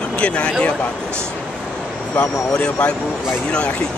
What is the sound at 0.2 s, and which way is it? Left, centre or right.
Speech, left.